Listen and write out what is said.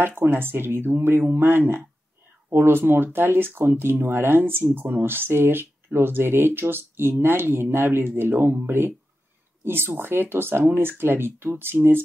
Con la servidumbre humana, o los mortales continuarán sin conocer los derechos inalienables del hombre y sujetos a una esclavitud sin